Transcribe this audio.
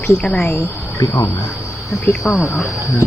พริกอะไร พริกอ่องนะ น้ำพริกอ่องเหรอ?